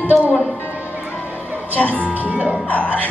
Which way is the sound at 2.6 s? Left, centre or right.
Left.